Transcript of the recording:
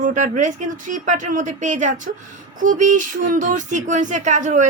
পুরোটা ড্রেস কিন্তু থ্রি পার্টের মধ্যে পেয়ে যাচ্ছ। খুবই সুন্দর সিকোয়েন্সের কাজ রয়েছে।